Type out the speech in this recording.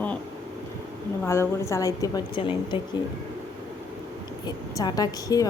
মানে ভালো করে চালাইতে পারি চ্যানেলটাকে। চাটা খেয়ে।